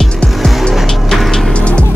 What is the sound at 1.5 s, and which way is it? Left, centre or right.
Music, left.